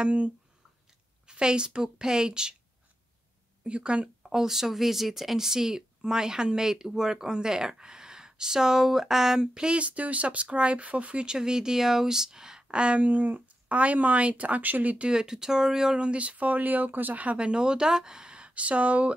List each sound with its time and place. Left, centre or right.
0.0 s speech: right
1.2 s a woman's voice: right
3.6 s a woman's voice: right
4.2 s speech: centre
9.5 s speech: right
11.2 s speech: centre; by 15.0 s right
15.0 s speech: centre
16.0 s speech: right
17.2 s a woman's voice: right